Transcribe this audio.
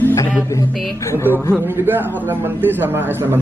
Air putih. Untuk ini juga hot lemon tea sama ice lemon.